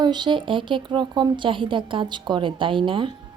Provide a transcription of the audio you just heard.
বয়সে এক এক রকম চাহিদা কাজ করে, তাই না?